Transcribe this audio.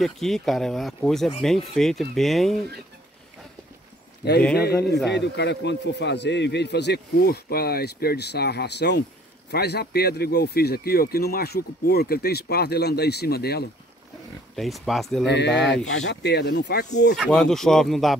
Aqui, cara, a coisa é bem feita, bem organizada. Em vez do cara, quando for fazer, em vez de fazer coxo para desperdiçar a ração, faz a pedra igual eu fiz aqui, ó, que não machuca o porco, ele tem espaço dele andar em cima dela. Tem espaço dele andar. Faz a pedra, não faz coxo. Quando chove não dá.